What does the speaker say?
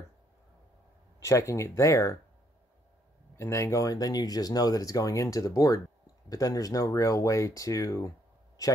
Checking it there, and then going, then you just know that it's going into the board, but then there's no real way to check.